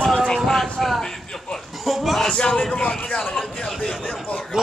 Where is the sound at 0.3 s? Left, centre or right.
Centre.